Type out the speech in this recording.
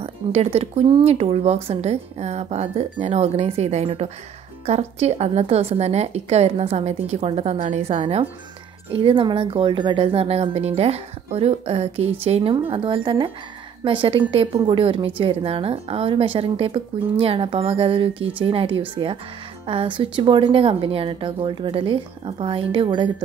എന്റെ അടുത്തൊരു കുഞ്ഞ് ടൂൾ ബോക്സ് ഉണ്ട്. അപ്പോൾ അത് ഞാൻ ഓർഗനൈസ് ചെയ്തായിരുന്നു കേട്ടോ. കറക്റ്റ് അന്നത്തെ ദിവസം തന്നെ ഇക്ക വരുന്ന സമയത്ത് എനിക്ക് കൊണ്ടു തന്നാണ് ഈ സാധനം. ഇത് നമ്മൾ ഗോൾഡ് മെഡൽ എന്ന് പറഞ്ഞ കമ്പനീന്റെ ഒരു കീ ചെയിനും അതുപോലെ തന്നെ മെഷറിംഗ് ടേപ്പും കൂടി ഒരുമിച്ച് വരുന്നതാണ്. ആ ഒരു മെഷറിംഗ് ടേപ്പ് കുഞ്ഞാണ്, അപ്പോൾ നമുക്കതൊരു കീ ചെയിനായിട്ട് യൂസ് ചെയ്യാം. സ്വിച്ച് ബോർഡിന്റെ കമ്പനിയാണ് കേട്ടോ ഗോൾഡ് മെഡൽ. അപ്പോൾ അതിന്റെ കൂടെ കിട്ടുന്ന.